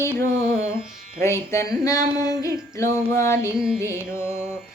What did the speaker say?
రైతన్న ముంగిట్లో వాలిందిరో.